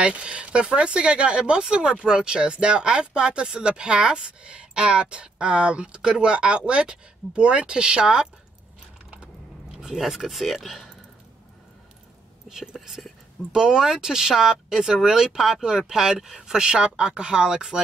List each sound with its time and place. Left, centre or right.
0.0 s speech: right
9.8 s speech: centre
12.4 s speech: centre